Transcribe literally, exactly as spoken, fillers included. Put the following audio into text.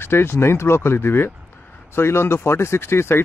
Stage ninth ಬ್ಲಾಕಲ್ಲಿ ಇದ್ದೀವಿ. So ಇಲ್ಲೊಂದು forty sixty site.